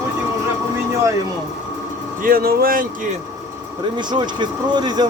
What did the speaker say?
Потім вже поміняємо. Є новенькі ремішочки з прорізями.